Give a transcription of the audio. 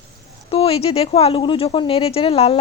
তো এই যে দেখো আলুগুলো যখন নেড়ে চেড়ে লাল।